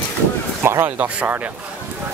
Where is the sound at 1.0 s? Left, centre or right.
Right.